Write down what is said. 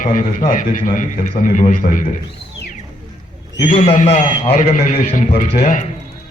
ಕಾಂಗ್ರೆಸ್ನ ಅಧ್ಯಕ್ಷನಾಗಿ ಕೆಲಸ ನಿರ್ವಹಿಸ್ತಾ ಇದ್ದೆ. ಇದು ನನ್ನ ಆರ್ಗನೈಸೇಷನ್ ಪರಿಚಯ.